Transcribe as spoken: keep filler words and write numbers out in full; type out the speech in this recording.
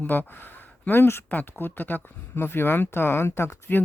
Bo w moim przypadku, tak jak mówiłem, to on tak dwie.